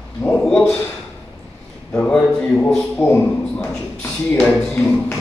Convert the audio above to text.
Ну вот, давайте его вспомним. Значит, пси1.